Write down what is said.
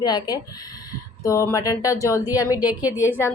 আগে। তো মাটনটা জল দিয়ে আমি ডেকে দিয়েছিলাম।